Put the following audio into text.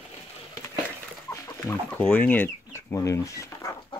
Kovayı niye tıkmadınız?